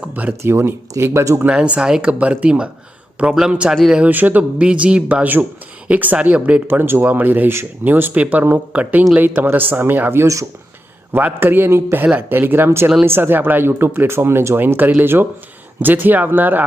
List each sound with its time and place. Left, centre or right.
0.1 s speech: right
0.4 s speech: right
1.4 s speech: right
2.1 s speech: right
4.0 s speech: right
4.5 s speech: right
7.0 s speech: right
8.1 s speech: right
11.3 s speech: right